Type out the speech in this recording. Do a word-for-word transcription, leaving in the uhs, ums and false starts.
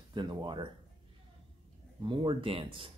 than the water. More dense.